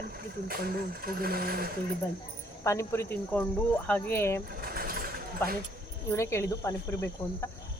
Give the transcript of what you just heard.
ಪಾನಿಪುರಿ ತಿಂದ್ಕೊಂಡು ಹೋಗೋಣ ಅಂತೇಳಿ ಬಂದು ಪಾನಿಪುರಿ ತಿಂದ್ಕೊಂಡು, ಹಾಗೆ ಇವನೇ ಕೇಳಿದ್ದು ಪಾನಿಪುರಿ ಬೇಕು ಅಂತ.